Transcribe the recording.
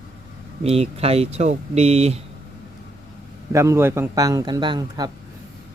มีใครโชคดี ร่ำรวยปังๆกันบ้างครับ